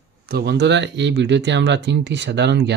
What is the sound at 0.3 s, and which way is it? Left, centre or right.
Speech, right.